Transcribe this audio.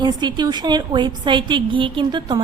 ইনস্টিটিউশনের ওয়েবসাইটে গিয়ে কিন্তু।